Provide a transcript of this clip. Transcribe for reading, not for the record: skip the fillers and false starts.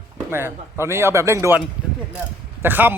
แหมตอนนี้เอาแบบเร่งด่วน จะเสร็จแล้ว จะค่ำ